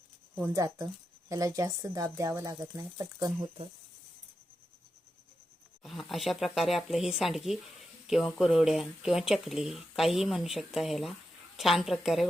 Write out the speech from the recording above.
होऊन जातं. ह्याला जास्त दाब द्यावं लागत नाही, पटकन होतं. अशा प्रकारे आपलं ही सांडगी किंवा कुरवड्या किंवा चकली काहीही म्हणू शकता, ह्याला छान प्रकारे.